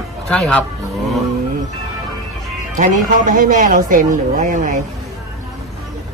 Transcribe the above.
ใช่ครับ แค่นี้เข้าไปให้แม่เราเซ็นหรือว่ายังไง?